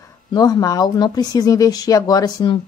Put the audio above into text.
Normal, não precisa investir agora se não.